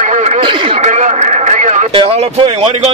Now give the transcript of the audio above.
E hala poe, what are you going